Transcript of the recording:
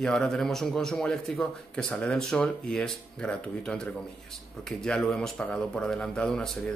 Y ahora tenemos un consumo eléctrico que sale del sol y es gratuito, entre comillas, porque ya lo hemos pagado por adelantado una serie.